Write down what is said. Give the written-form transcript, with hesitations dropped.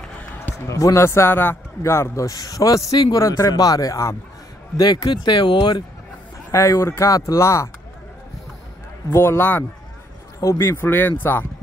Bună seara, Gardoș. O singură întrebare am. De câte ori ai urcat la volan sub influența